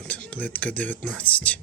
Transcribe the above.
Плитка 19.